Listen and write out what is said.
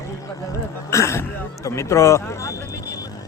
તો મિત્રો.